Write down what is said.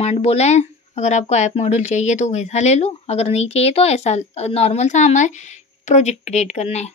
बोला है। अगर आपको ऐप मॉड्यूल चाहिए तो वैसा ले लो, अगर नहीं चाहिए तो ऐसा नॉर्मल सा हमें प्रोजेक्ट क्रिएट करना है।